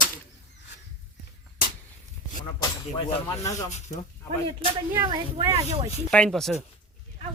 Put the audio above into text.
પણ એટલે તો નહીં આવે, હોય આજે હોય. ટાઈમ પછી.